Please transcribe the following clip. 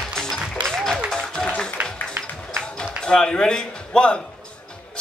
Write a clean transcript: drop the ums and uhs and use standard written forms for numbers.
Right, you ready? 1,